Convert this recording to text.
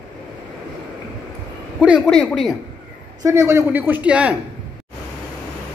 குடிங்க குடிங்க குடிங்க. சரி, நீ கொஞ்சம் குடி, குடிச்சிட்டியா?